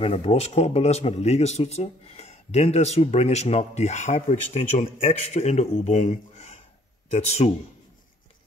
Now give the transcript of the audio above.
Eine Brustkorb belasten mit Liegestütze. Denn dazu bringe ich noch die Hyperextension extra in der Übung dazu.